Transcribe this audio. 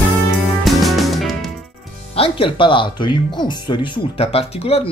Anche al palato il gusto risulta particolarmente